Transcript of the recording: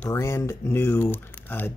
Brand new